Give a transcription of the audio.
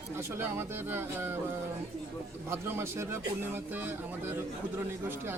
আসলে আমাদের ভাদ্র মাসের পূর্ণিমাতে আমাদের ক্ষুদ্র নিগোষ্ঠী।